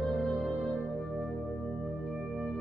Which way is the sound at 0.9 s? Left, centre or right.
Centre.